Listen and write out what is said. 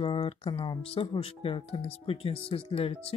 Kanalımıza hoş geldiniz. Bugün sizler için